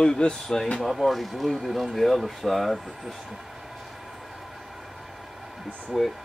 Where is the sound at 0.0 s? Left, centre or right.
Centre.